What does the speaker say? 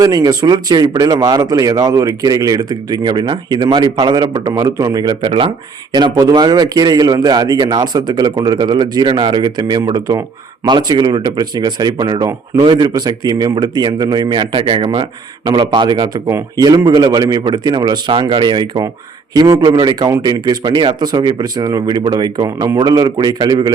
நீங்கள் சுழற்சி அடிப்படையில் வாரத்தில் ஏதாவது ஒரு கீரைகளை எடுத்துக்கிட்டீங்க அப்படின்னா இந்த மாதிரி பலதரப்பட்ட மருத்துவ நன்மைகளை பெறலாம். ஏன்னா பொதுவாகவே கீரைகள் வந்து அதிக நார்சத்துக்களை கொண்டு இருக்கிறதால ஜீரண ஆரோக்கியத்தை மேம்படுத்தும், மலச்சிக்கல் உள்ளிட்ட பிரச்சனைகளை சரி பண்ணிடும், நோய் எதிர்ப்பு சக்தியை மேம்படுத்தி எந்த நோயுமே அட்டாக் ஆகாமல் நம்மளை பாதுகாத்துக்கும், எலும்புகளை வலிமைப்படுத்தி நம்மளை ஸ்ட்ராங் அடைய வைக்கும், ஹீமோகுளோபினுடைய கவுண்ட் இன்க்ரீஸ் பண்ணி ரத்த சோகை பிரச்சனை நம்ம விடுபட வைக்கும், நம்ம உடலில் இருக்கக்கூடிய கழிவுகளை.